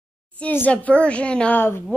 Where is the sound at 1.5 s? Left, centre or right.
Left.